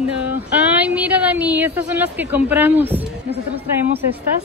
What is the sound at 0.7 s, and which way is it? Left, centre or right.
A woman's voice, centre.